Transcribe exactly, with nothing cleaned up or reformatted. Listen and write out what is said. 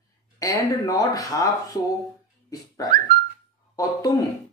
And not half so spry, और तुम।